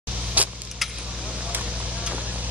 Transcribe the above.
(no speech)